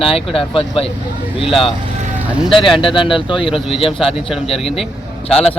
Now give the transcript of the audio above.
నాయకుడు అర్ఫత్ భాయ్ వీళ్ళ అందరి అండదండలతో ఈరోజు విజయం సాధించడం జరిగింది. చాలా.